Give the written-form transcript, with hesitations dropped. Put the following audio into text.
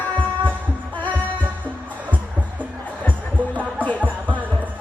มึงลำเกะกะมากเลย